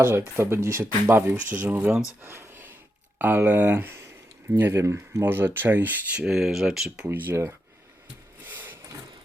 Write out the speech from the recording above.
Kto będzie się tym bawił, szczerze mówiąc. Ale nie wiem, może część rzeczy pójdzie.